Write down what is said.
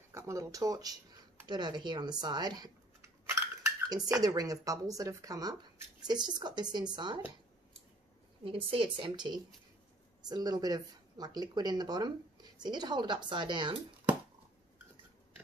Got my little torch, do it over here on the side. You can see the ring of bubbles that have come up. So it's just got this inside. And you can see it's empty. There's a little bit of like liquid in the bottom. So you need to hold it upside down.